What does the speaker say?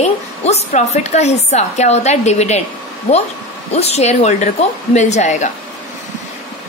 उस प्रॉफिट का हिस्सा क्या होता है, डिविडेंड, वो उस शेयर होल्डर को मिल जाएगा।